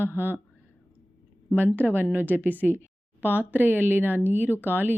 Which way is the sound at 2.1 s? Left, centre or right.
Right.